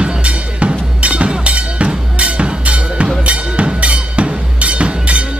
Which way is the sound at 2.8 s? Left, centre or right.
Right.